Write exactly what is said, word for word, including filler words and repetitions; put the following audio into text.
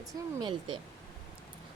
মেলতে।